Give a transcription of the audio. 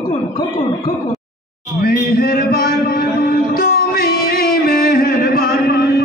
খোকন খোকন। মেহেরবান তুমি মেহেরবান।